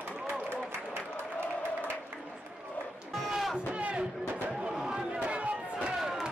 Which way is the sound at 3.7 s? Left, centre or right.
Right.